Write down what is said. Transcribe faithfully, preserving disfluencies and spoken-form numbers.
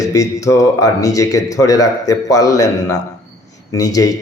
বৃদ্ধ আর নিজেকে ধরে রাখতে পারলেন না, নিজেই।